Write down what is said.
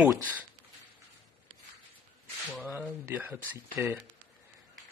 موت. ودي حبسي. إيه.